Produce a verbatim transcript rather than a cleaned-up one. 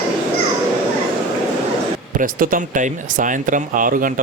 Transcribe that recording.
ప్రస్తుతం టైం సాయంత్రం ఆరు గంటల.